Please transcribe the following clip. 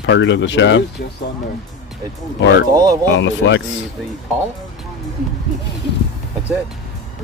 Part of the shaft? Just on there. Or That's all it holds on the flex. The collar. That's it.